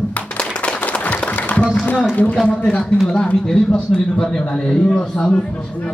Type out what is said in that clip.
प्रश्न एउटा मात्रै राखिदिनु होला, हामी धेरै प्रश्न लिनुपर्ने हुनाले है। एउटा सानो प्रश्न।